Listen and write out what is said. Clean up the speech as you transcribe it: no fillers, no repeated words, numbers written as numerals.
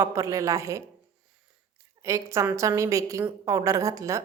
वापरलेला आहे. 1 चमचा मी बेकिंग पावडर घातलं.